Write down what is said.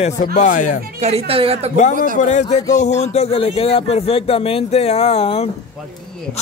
Eso, vaya. Carita de gato con Vamos por este conjunto que le queda perfectamente a...